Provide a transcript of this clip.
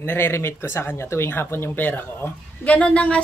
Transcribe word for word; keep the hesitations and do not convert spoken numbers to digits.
Nire-remit ko sa kanya tuwing hapon yung pera ko. Ganon na nga.